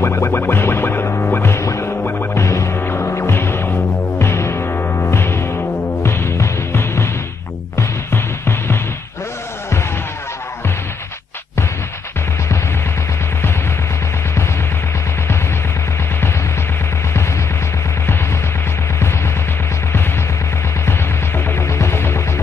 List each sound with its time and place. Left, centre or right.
0.0 s music: left
21.5 s music: left